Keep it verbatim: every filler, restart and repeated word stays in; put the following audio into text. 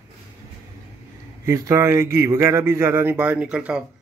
इस तरह ये घी वगैरह भी ज़्यादा नहीं बाहर निकलता।